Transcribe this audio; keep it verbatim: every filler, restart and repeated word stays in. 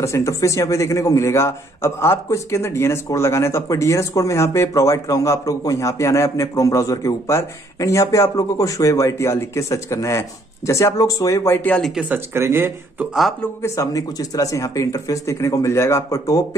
तरह से इंटरफेस यहाँ पे देखने को मिलेगा। अब आपको इसके अंदर डीएनएस कोड लगाना है, तो आपको डीएनएस कोड में यहाँ पे प्रोवाइड कराऊंगा। आप लोगों को यहाँ पे आना है अपने क्रोम ब्राउजर के ऊपर एंड यहाँ पे आप लोगों को शोएब Y T R लिख के सर्च करना है। जैसे आप लोग शोएब Y T R लिख के सर्च करेंगे तो आप लोगों के सामने कुछ इस तरह से यहाँ पे इंटरफेस देखने को मिल जाएगा। आपको टॉप पे।